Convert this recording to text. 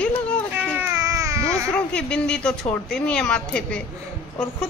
लगा रखी, दूसरों की बिंदी तो छोड़ती नहीं है माथे पे और खुद।